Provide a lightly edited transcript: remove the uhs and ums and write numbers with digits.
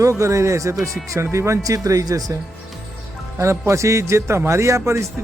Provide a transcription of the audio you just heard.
જો ઘરે રહેશે તો શિક્ષણથી વંચિત રહી જશે અને પછી જે તમારી આ પરિસ્થિતિ.